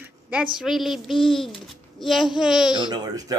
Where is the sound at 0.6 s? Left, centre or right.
Centre.